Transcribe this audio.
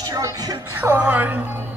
Chucky toy.